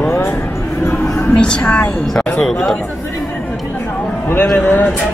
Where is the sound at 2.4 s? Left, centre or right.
Centre.